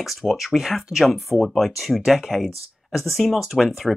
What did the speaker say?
Next watch, we have to jump forward by 2 decades, as the Seamaster went through a